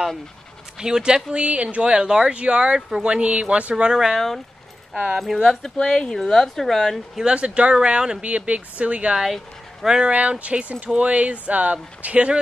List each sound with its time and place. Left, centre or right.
0.7 s speech: centre; by 1.8 s right
1.8 s speech: right
3.9 s speech: centre
5.9 s a woman's voice: centre
7.2 s speech: right
8.2 s speech: right
9.1 s speech: centre
10.0 s speech: right